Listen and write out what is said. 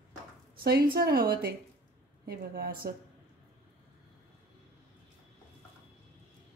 सैलसर हवं ते. हे बघा असं.